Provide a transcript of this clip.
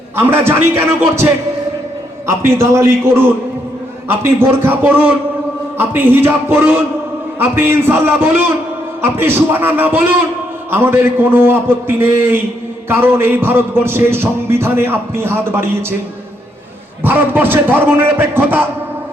আমরা জানি কেন করছে। আপনি দালালি করুন, আপনি বোরখা পরুন, আপনি হিজাব পরুন, আপনি ইনশাল্লাহ বলুন, আপনি সুবহানাল্লাহ বলুন, আমাদের কোনো আপত্তি নেই। কারণ এই ভারতবর্ষের সংবিধানে আপনি হাত বাড়িয়েছেন। ভারতবর্ষের ধর্মনিরপেক্ষতা।